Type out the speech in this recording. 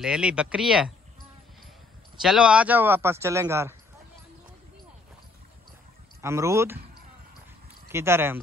ले ली बकरी है। चलो आ जाओ वापस चलें घर। अमरूद किधर है?